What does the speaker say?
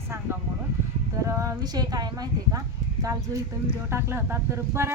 सांगा म्हणून. तर विषय काय माहिती आहे का, काल जो इथं व्हिडिओ टाकला होता तर बऱ्याच.